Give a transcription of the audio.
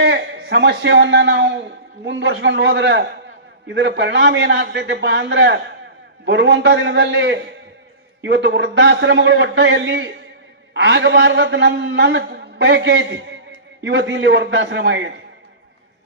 ಸಮಸ್ಯೆಯನ್ನ ನಾವು ಮುಂದುವರ್ಸ್ಕೊಂಡು ಹೋದ್ರೆ ಇದರ ಪರಿಣಾಮ ಏನಾಗ್ತೈತಪ್ಪ ಅಂದ್ರೆ, ಬರುವಂತ ದಿನದಲ್ಲಿ ಇವತ್ತು ವೃದ್ಧಾಶ್ರಮಗಳು ಒಟ್ಟ ಎಲ್ಲಿ ಆಗಬಾರ್ದಂತ ನನ್ನ ಬಯಕೆ ಐತಿ. ಇವತ್ತು ಇಲ್ಲಿ ವೃದ್ಧಾಶ್ರಮ ಆಗೈತಿ.